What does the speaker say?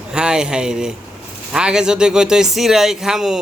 High high রে, আগে যদি কইতো চিরাই খামু।